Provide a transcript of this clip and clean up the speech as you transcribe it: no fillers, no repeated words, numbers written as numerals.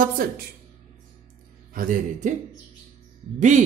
Subset. ಅದೇ ರೀತಿ B.